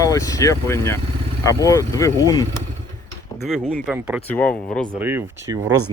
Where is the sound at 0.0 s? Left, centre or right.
Centre.